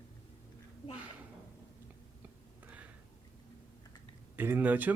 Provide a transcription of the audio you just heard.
Elinle açamıyor.